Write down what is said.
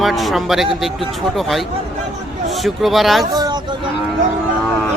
সোমবারে কিন্তু একটু ছোট হয়। শুক্রবার আজ।